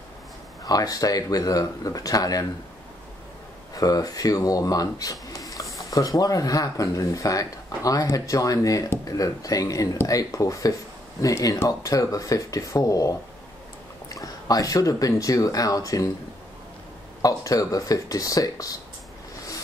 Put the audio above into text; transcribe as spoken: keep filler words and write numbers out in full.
I stayed with the, the battalion for a few more months, because what had happened, in fact, I had joined the, the thing in April fifth, in October fifty-four. I should have been due out in October fifty-six.